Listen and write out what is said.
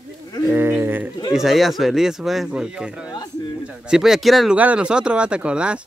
Isaías feliz, pues, porque... Sí, pues aquí era el lugar de nosotros, ¿va? ¿Te acordás?